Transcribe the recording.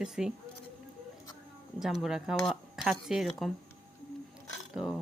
জাম্বুরা খাচ্ছি এরকম। তো।